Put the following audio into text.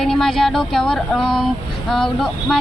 त्यांनी माझ्या डोक्यावर.